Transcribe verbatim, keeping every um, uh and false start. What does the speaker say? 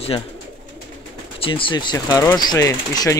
Друзья, птенцы все хорошие, еще не.